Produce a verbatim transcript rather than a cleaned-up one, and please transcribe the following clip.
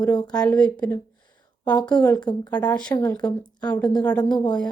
ഓരോ കാൽവയ്പിനും വാക്കുകൾക്കും കടാക്ഷങ്ങൾക്കും അവിടുന്ന് കടന്നുപോയ.